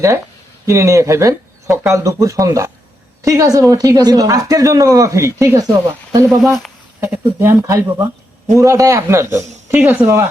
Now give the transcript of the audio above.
যায় কিনে নিয়ে খাইবেন সকাল দুপুর সন্ধ্যা। ঠিক আছে বাবা, ঠিক আছে বাবা। কিন্তু আজকের জন্য বাবা ফ্রি। ঠিক আছে বাবা, তাহলে বাবা একটু ধ্যান খাই বাবা। পুরাটাই আপনার জন্য। ঠিক আছে বাবা।